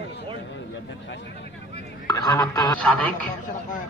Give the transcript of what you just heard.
এখন সাদেক।